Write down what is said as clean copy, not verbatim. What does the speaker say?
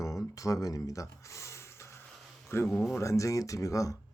두화면입니다. 그리고 란쟁이 TV가